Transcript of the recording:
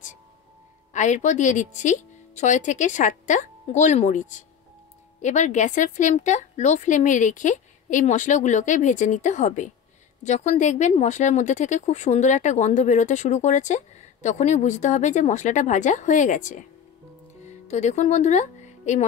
আর এরপর দিয়ে দিচ্ছি 6 থেকে 7টা গোলমরিচ। এবার গ্যাসের ফ্লেমটা লো ফ্লেমে রেখে এই মশলাগুলোকে ভেজে নিতে হবে। যখন দেখবেন মশলার মধ্যে থেকে খুব সুন্দর একটা গন্ধ বেরোতে শুরু করেছে, তখনই বুঝতে হবে যে মশলাটা ভাজা হয়ে গেছে। তো দেখুন বন্ধুরা, এই